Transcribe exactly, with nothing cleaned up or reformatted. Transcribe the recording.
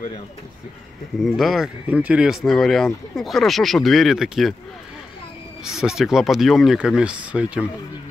Да, интересный вариант. Ну, хорошо, что двери такие со стеклоподъемниками, с этим.